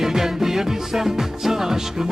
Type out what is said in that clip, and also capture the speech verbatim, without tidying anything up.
Gel diyebilsem sana aşkımı.